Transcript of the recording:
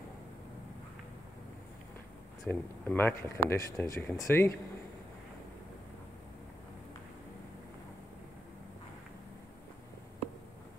It's in immaculate condition, as you can see.